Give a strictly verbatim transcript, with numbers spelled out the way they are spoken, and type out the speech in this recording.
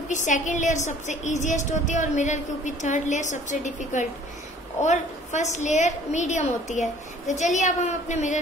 की second layer सबसे easiest होती है और मिरर क्यूब की थर्ड लेयर सबसे डिफिकल्ट और first layer medium होती है। तो चलिए अब हम अपने मिरर।